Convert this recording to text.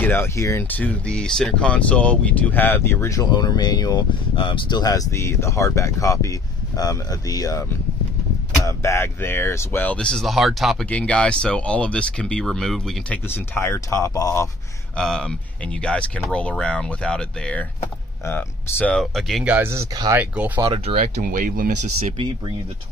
Get out here into the center console. We do have the original owner manual. Still has the hardback copy of the bag there as well. This is the hard top again, guys, so all of this can be removed. We can take this entire top off, and you guys can roll around without it there. So again, guys, this is Kai at Gulf Auto Direct in Waveland, Mississippi, bringing you the